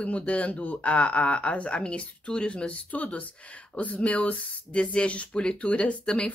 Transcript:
Mudando a minha estrutura e os meus estudos, os meus desejos por leituras também.